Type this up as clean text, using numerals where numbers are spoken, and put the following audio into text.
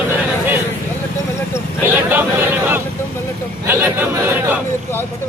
வெல்லட்டும், வெல்லட்டும், வெல்லட்டும், வெல்லட்டும், வெல்லட்டும். ஆர்ப்பாட்டம்.